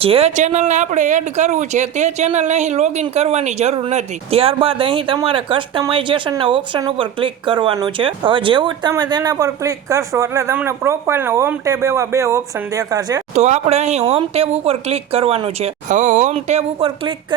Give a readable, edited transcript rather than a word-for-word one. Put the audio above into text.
જે ચેનલને આપણે એડ કરવું છે તે ચેનલને અહીં લોગિન કરવાની જરૂર નથી. ત્યારબાદ અહીં તમારે કસ્ટમાઇઝેશનના ઓપ્શન ઉપર ક્લિક કરવાનું છે. હવે જેવું જ તમે તેના પર ક્લિક કરશો એટલે તમને પ્રોફાઇલ અને હોમ ટેબ એવા બે ઓપ્શન દેખાશે. તો આપણે અહીં હોમ ટેબ ઉપર ક્લિક કરવાનું છે. હવે હોમ ટેબ ઉપર ક્લિક.